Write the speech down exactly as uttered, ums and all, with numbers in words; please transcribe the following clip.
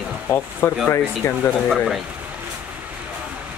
Offer price के अंदर रहेगा। प्राइस।